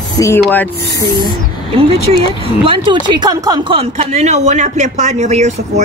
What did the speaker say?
See what's. You move three yet? 1, 2, 3. Come, come, come. Come, you know, wanna play partner over here so for.